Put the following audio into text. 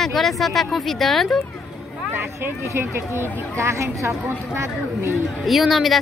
Agora só tá convidando. Tá cheio de gente aqui de carro, a gente só conta na dormir. E o nome da